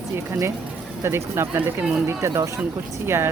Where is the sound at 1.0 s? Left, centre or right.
Right.